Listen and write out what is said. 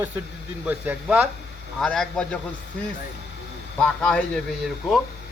65 দিন বয়সে একবার, আর একবার যখন শীষ বাঁকা হয়ে যাবে এরকম।